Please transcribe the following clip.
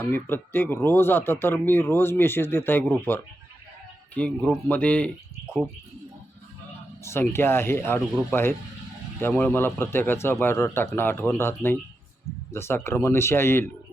मी प्रत्येक रोज, आता तर मी रोज मेसेज देत आहे ग्रुपवर की ग्रुपमध्ये खूप संख्या आहे, 8 ग्रुप आहेत, त्यामुळे मला प्रत्येकाचा बायोडाटा टाकणं आठवण राहत नाही. जसा क्रमनिशा येईल.